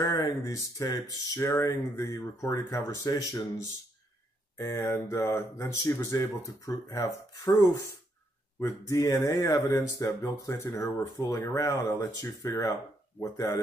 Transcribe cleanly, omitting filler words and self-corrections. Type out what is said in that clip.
Sharing these tapes, sharing the recorded conversations, and then she was able to have proof with DNA evidence that Bill Clinton and her were fooling around. I'll let you figure out what that